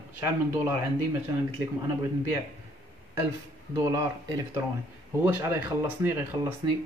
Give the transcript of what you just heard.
شحال من دولار عندي. مثلا قلت لكم أنا بغيت نبيع 1000 دولار إلكتروني، هو شحال غيخلصني؟ غيخلصني.